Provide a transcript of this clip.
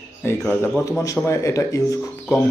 এই করা যায়। বর্তমান সময়ে এটা ইউজ খুব কম।